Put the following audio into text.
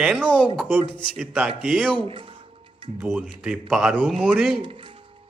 কেন ঘটছে তা কেউ বলতে পারো মোরে?